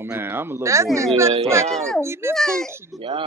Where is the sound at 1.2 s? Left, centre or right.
Right.